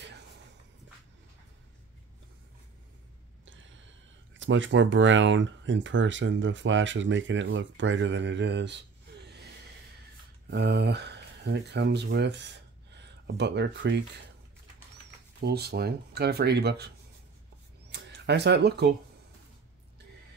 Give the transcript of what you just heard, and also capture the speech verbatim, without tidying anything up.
It's much more brown in person. The flash is making it look brighter than it is. Uh, and it comes with a Butler Creek pool sling. Got it for eighty bucks. I just thought it looked cool.